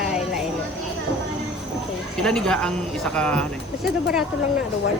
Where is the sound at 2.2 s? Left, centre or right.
Centre.